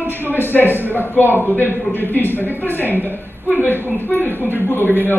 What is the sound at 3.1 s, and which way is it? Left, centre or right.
Speech, right.